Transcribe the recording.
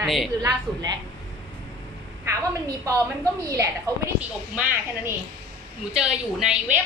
นี่ คือล่าสุดแล้ว ถามว่ามันมีปลอมมันก็มีแหละ แต่เขาไม่ได้ตีโอคุมาแค่นั้นเอง หนูเจออยู่ในเว็บ